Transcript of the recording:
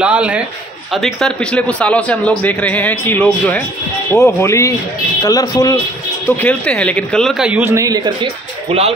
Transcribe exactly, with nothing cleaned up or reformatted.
गुलाल है। अधिकतर पिछले कुछ सालों से हम लोग देख रहे हैं कि लोग जो है वो होली कलरफुल तो खेलते हैं, लेकिन कलर का यूज़ नहीं लेकर के गुलाल।